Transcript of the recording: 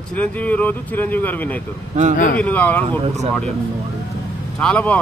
చిరంజీవి రోజు చిరంజీవి గారు విన్ అవుతారు. ఇద్దరు విన్ కావాలని కోరుకుంటున్నాం ఆడియన్స్. చాలా బాగుంది.